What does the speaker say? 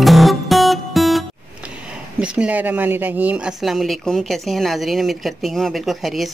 बिस्मिल्लाहिर्रहमानिर्रहीम। अस्सलाम वालेकुम। कैसे हैं नाज़रीन? उम्मीद करती हूँ आप बिल्कुल खैरियत।